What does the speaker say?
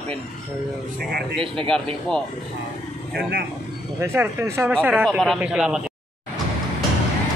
Ayun. Case regarding po. Yan lang. Okay sir, thank you so much sir. Okay po, maraming salamat.